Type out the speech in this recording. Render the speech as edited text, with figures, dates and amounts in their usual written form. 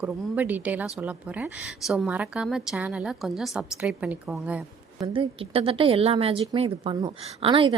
ரொம்ப டீட்டெயிலாக சொல்ல போகிறேன். ஸோ மறக்காமல் சேனலை கொஞ்சம் சப்ஸ்கிரைப் பண்ணிக்கோங்க. வந்து கிட்டத்தட்ட எல்லா மேஜிக்குமே இது பண்ணும். ஆனால் இதை